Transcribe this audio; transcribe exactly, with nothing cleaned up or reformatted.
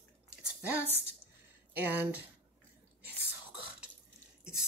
It's fast and it's so good. It's